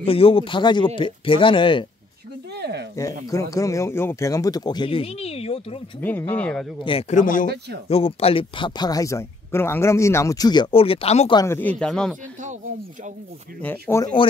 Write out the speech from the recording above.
요거 파가지고 배관을. 예, 그럼 요거 배관부터 꼭 해주세요. 미니 요 들어오면 미니 해가지고. 예, 그러면 요거 빨리 파가 하이소. 그럼 안 그러면 이 나무 죽여. 오래 따먹고 하는 거지. 이 잘못하면. 센터하고 뭐 작은 거. 예, 오래.